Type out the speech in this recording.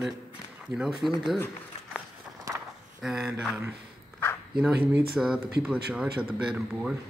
It, you know, feeling good. And, you know, he meets the people in charge at the bed and board.